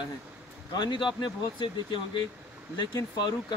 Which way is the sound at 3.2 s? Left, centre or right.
Left.